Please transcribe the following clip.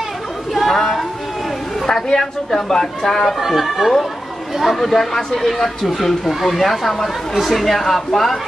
Nah, tadi yang sudah baca buku, kemudian masih ingat judul bukunya sama isinya apa,